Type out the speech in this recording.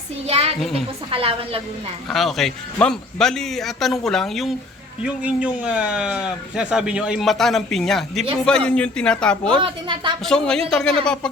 Garcia, dito po sa Calauan, Laguna. Ah, okay. Ma'am, bali, tanong ko lang, yung inyong sinasabi nyo ay mata ng pinya. Di po ba Yes po. yun yung tinatapon? Oo, tinatapon po So ngayon talaga. Napapag